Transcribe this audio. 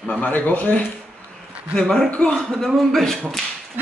Mamá le coge de Marco, dame un beso.